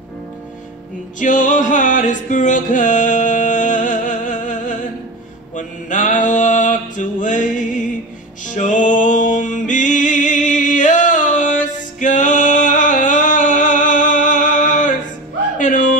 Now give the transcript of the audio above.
And your heart is broken when I walked away. Show me your scars and.